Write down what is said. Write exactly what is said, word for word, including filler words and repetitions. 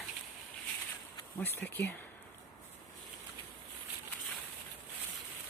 Ось такі.